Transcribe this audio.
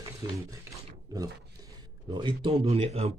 Trigonométrique. Alors, étant donné un